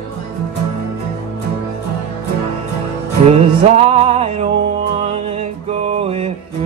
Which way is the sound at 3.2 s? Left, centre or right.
Centre.